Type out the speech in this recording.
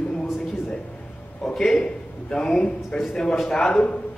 Como você quiser. Ok? Então, espero que vocês tenham gostado.